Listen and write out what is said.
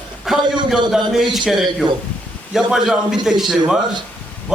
Kayyum göndermeye hiç gerek yok. Yapacağım bir tek şey var.